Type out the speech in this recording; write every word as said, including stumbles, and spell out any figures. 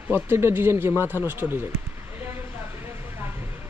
প্রত্যেকটা ডিজাইন কি মাথা নষ্ট ডিজাইন।